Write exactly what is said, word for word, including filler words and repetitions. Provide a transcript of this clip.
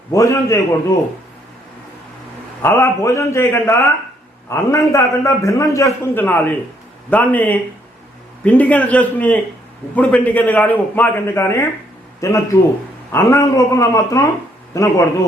భోజనం చేయకూడదు. అలా భోజనం చేయకుండా అన్నం కాకుండా భిన్నం చేసుకుని తినాలి. దాన్ని పిండి కింద చేసుకుని ఉప్పుడు పిండి కింద కానీ ఉప్మా కింద కానీ తినచ్చు. అన్నం రూపంలో మాత్రం తినకూడదు.